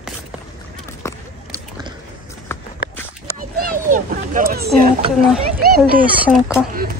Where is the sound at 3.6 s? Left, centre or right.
Right.